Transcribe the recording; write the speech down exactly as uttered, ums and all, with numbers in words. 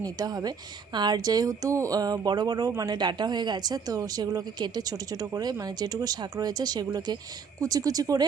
নিতে হবে। আর যেহেতু বড় বড় মানে ডাটা হয়ে গেছে, তো সেগুলোকে কেটে ছোট ছোট করে মানে যেটুকু শাক রয়েছে সেগুলোকে কুচি কুচি করে।